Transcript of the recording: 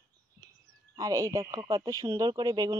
আর এই দেখো কত সুন্দর করে বেগুন।